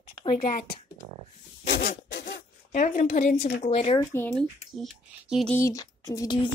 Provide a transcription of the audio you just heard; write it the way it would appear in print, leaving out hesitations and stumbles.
Like that. Now we're gonna put in some glitter, Nanny. You do.